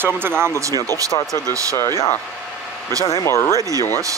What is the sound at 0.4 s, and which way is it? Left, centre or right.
Speech, right.